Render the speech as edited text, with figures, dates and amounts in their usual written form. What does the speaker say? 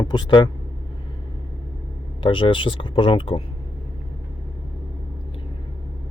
Puste. Także jest wszystko w porządku.